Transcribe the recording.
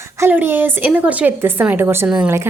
Hello dears, ഇന്ന് കുറച്ച് വ്യത്യസ്തമായിട്ട് കുറച്ചൊന്ന് നിങ്ങളെ.